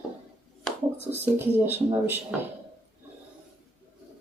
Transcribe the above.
38 yaşında bir şey.